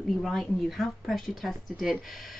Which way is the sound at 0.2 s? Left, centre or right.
Centre.